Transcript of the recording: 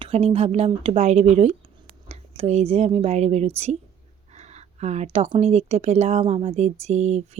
একটুখানি ভাবলাম একটু বাইরে বেরোই। তো এই যে আমি বাইরে বেরোচ্ছি, আর তখনই দেখতে পেলাম আমাদের যে।